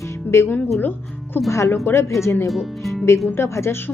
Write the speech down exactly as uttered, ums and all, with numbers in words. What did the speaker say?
বেগুনগুলো খুব ভালো করে ভেজে নেব। বেগুনটা ভাজার সময়।